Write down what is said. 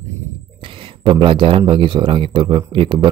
Pembelajaran bagi seorang YouTuber.